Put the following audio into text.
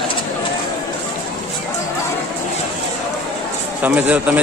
તમે.